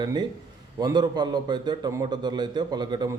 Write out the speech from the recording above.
100 రూపాయల లోపు అయితే టమోటా ధరలు అయితే పలకటం.